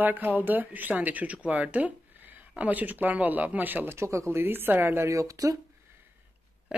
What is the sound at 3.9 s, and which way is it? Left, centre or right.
Speech, right.